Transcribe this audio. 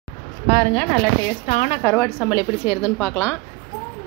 பாருங்கள், நல்லா டேஸ்ட்டான கருவாட்டு சம்பல் எப்படி செய்கிறதுன்னு பார்க்கலாம்.